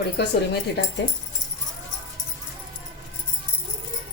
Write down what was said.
थोडी कसुरी मेथी टाकते.